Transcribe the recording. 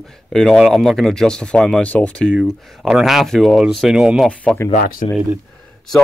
You know, I'm not going to justify myself to you. I don't have to. I'll just say, no, I'm not fucking vaccinated. So.